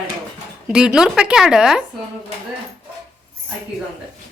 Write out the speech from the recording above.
150 ರೂಪಾಯಿ ಎರಡು. ಸೋನುಗೊಂದು, ಅಕ್ಕಿಗೊಂದು.